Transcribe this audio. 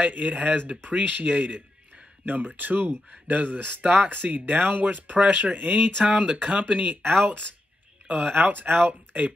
It has depreciated. Number two, does the stock see downwards pressure anytime the company outs out a